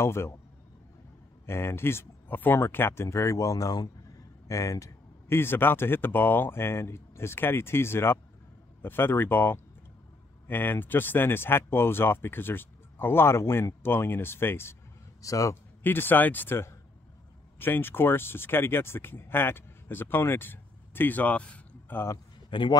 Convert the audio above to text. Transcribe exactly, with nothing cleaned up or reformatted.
Melville. And he's a former captain, very well known. And he's about to hit the ball, and his caddy tees it up, the feathery ball. And just then his hat blows off because there's a lot of wind blowing in his face. So he decides to change course. His caddy gets the hat. His opponent tees off, uh, and he